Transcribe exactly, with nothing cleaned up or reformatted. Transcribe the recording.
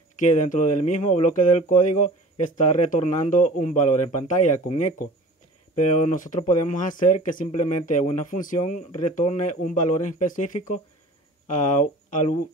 Que dentro del mismo bloque del código está retornando un valor en pantalla con echo. Pero nosotros podemos hacer que simplemente una función retorne un valor en específico a, al,